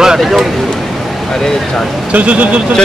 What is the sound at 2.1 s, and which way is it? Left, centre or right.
Speech, right.